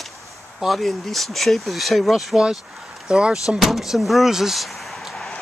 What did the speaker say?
Body in decent shape, as you say, rust-wise. There are some bumps and bruises.